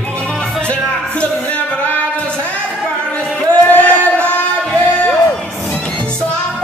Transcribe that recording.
Said I couldn't help it, I just had to burn this place out, yeah. So I